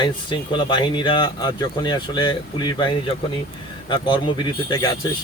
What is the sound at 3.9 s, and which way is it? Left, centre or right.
Speech, left.